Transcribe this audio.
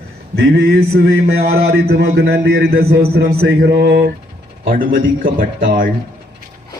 திவ்ய இயேசுவை உம்மை ஆராதித்து உமக்கு நன்றி அறிந்த சோஸ்திரம் செய்கிறோம். அனுமதிக்கப்பட்டாள்.